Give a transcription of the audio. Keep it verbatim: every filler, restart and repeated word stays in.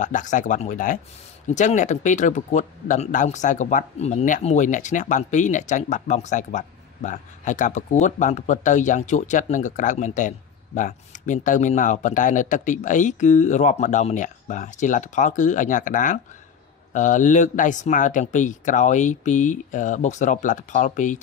ដាក់ខ្សែក្រវ៉ាត់មួយដែរ។ អញ្ចឹងអ្នកទាំងពីរត្រូវប្រកួតដណ្ដើមខ្សែក្រវ៉ាត់ម្នាក់មួយ អ្នកឈ្នះបានពីរ អ្នកចាញ់បាត់បង់ខ្សែក្រវ៉ាត់។ បាទ ហើយការប្រកួតបានប្រព្រឹត្តទៅយ៉ាងជក់ចិត្តនិងកក្រើកមែនទែន។ បាទ មានទៅមានមក ប៉ុន្តែនៅទឹកទីបីគឺរាប់ម្ដងម្នាក់។ បាទ ជាលទ្ធផលគឺអាជ្ញាកណ្ដាលលើកដៃស្មើទាំងពីរ ក្រោយពីបូកសរុបលទ្ធផលពី